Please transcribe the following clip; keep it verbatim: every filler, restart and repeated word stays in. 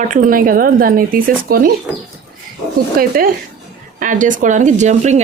అట్లు ఉన్నాయి కదా, దాన్ని తీసేసుకొని హుక్ అయితే యాడ్ చేసుకోవడానికి జంప్ రింగ్.